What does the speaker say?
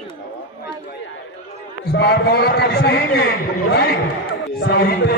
इस बार बॉलर का सही गेंद राइट। साहित्य।